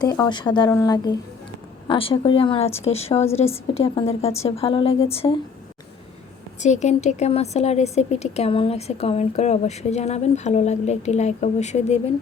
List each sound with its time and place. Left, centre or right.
0.0 s a woman's voice: centre
6.6 s a woman's voice: left